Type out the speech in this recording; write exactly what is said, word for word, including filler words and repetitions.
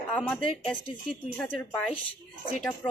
আমাদের এসডিজি দুই হাজার বাইশ যেটা।